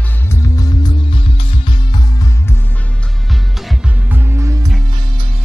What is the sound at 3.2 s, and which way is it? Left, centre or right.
Music, centre.